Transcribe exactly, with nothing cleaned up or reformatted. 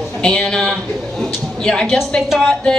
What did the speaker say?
And, uh, yeah, I guess they thought that.